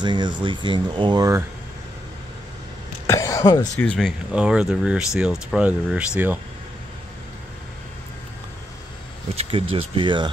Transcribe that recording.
Is leaking, or excuse me, or the rear seal. It's probably the rear seal, which could just be a